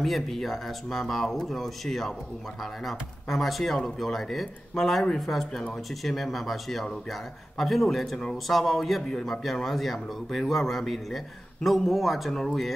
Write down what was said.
MEMBERS member ကိုကျွန်တော်8ယောက်ပေါ့ဥပမာထားလိုက်နော်။ Member 8ယောက်လို့ပြောလိုက်တယ်။ Malai refresh ပြန်လို့ချက်ချင်းပဲ member 8ယောက်လို့ပြတယ်။ဘာဖြစ်လို့လဲကျွန်တော်တို့ server ကိုရပ်ပြီးတော့ဒီမှာပြန် run စရာမလိုဘူး။ဘယ်သူက run ပေးနေလဲ။ Nodemon ကကျွန်တော်တို့ရဲ့